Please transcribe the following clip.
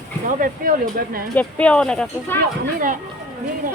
เอาแบบเปรี้ยวหรือแบบไหน แบบเปรี้ยวนะกะ เปรี้ยวนี่แหละ นี่แหละ